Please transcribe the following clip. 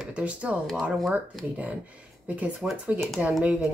But there's still a lot of work to be done because once we get done moving